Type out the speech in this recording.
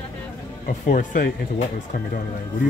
A foresight into what was coming down the line? Would you